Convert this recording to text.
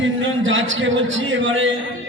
তিনজন জাজকে বলছি এবারে।